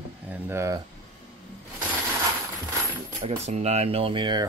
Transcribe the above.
And I got some 9mm